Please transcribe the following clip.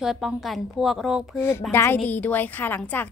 ช่วยป้องกันพวกโรคพืชบางชนิดได้ดีด้วยค่ะหลังจาก